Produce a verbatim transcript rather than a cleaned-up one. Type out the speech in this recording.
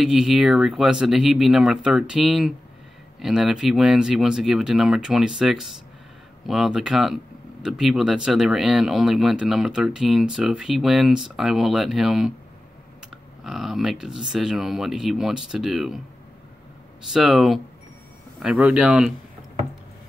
Biggie here requested that he be number thirteen, and that if he wins, he wants to give it to number twenty-six. Well, the con the people that said they were in only went to number thirteen, so if he wins, I will let him uh, make the decision on what he wants to do. So I wrote down